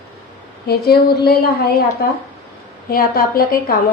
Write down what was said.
हे जे उरलेलं आहे आता, हे आता आपल्या काही कामात.